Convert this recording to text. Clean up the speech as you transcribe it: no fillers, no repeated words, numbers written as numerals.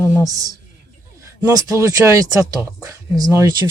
У нас виходить так. Не знаю, чи